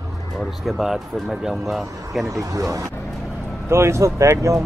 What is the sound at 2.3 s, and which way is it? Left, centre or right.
Speech, right.